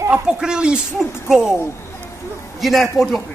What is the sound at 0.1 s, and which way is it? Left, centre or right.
Speech, centre.